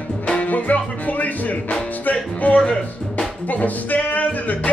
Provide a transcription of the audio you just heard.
Will not be policing state borders, but will stand in the